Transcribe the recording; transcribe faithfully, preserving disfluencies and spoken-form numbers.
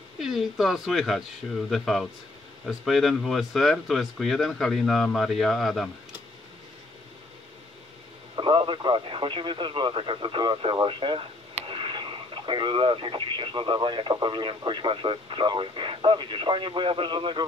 I to słychać w D V C. S P jeden W S R, tu S Q jeden, Halina Maria Adam. No dokładnie. U ciebie też była taka sytuacja właśnie. Także zaraz jak wciśniesz nadawanie, to powinien pójść message cały. No widzisz, fajnie, bo ja bez żadnego